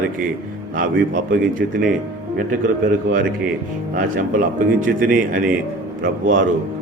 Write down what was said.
వారికి నా వీపు అప్పగించి తిని, వెంట్రుకలు పెరుకు వారికి నా చెంపలు అప్పగించి తిని అని ప్రభువారు.